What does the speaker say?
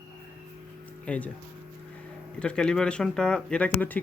এই যে এটার ক্যালিব্রেশনটা, এটা কিন্তু ঠিক।